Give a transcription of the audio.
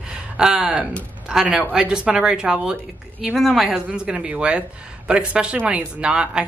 I don't know. I just, whenever I travel, even though my husband's gonna be with, but especially when he's not, I